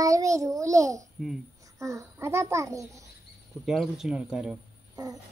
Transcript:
വരൂലേ? ആ, അതാ പറയുന്നത്. കുട്ടികളെ പിടിച്ചിന് ആൾക്കാരോ? ആ.